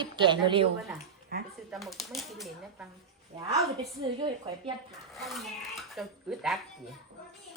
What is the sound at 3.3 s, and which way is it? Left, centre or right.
A woman's voice, centre.